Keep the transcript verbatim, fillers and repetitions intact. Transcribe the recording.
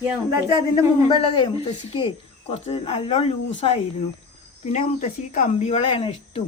എന്താ വെച്ചാൽ അതിന്റെ മുമ്പുള്ളതേ മുത്തശ്ശിക്ക് കുറച്ച് നല്ലോണം ലൂസായിരുന്നു. പിന്നെ മുത്തശ്ശിക്ക് കമ്പിവളയാണ് ഇഷ്ടം.